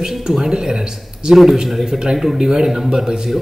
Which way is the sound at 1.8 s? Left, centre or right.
Centre.